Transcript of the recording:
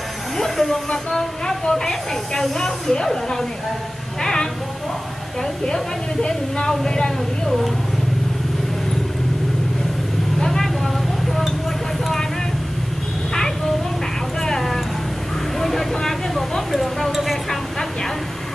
Nước đường mà cô nó cô thấy này trừ nó không dẻo rồi đâu này, thấy không? Trừ dẻo có như thế đường nâu đây đây mà ví dụ đó má bò mà cũng mua cho nó thái cô muốn đạo cái mua cho cái bộ bốn đường đâu tôi nghe không tao chở.